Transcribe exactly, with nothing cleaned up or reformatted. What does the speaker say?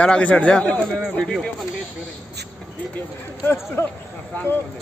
यार आगे से हट जा।